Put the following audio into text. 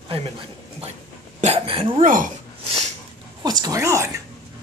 I'm in my Batman robe. What's going on?